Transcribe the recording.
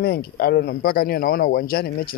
Mengi, I don't know, mpaka niwe naona uwanjani mechi.